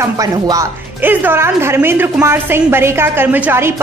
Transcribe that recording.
संपन्न हुआ। इस दौरान धर्मेंद्र कुमार सिंह बरेका कर्मचारी।